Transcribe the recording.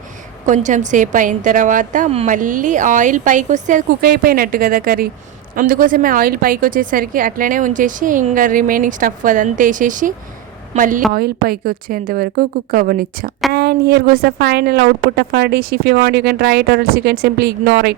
కొంచెం సేపు అయిన తర్వాత మళ్ళీ ఆయిల్ పైకి వస్తే అది కుక్ అయిపోయినట్టు కదా కర్రీ. అందుకోసమే ఆయిల్ పైకి వచ్చేసరికి అట్లనే ఉంచేసి, ఇంకా రిమైనింగ్ స్టఫ్ అదంతా వేసేసి మళ్ళీ ఆయిల్ పైకి వచ్చేంత వరకు cook అవ్వనిచ్చా. And here goes the final output of our dish. If you want, you can try it, or else you can simply ignore it.